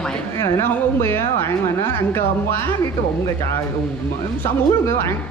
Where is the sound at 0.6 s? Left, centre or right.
Left.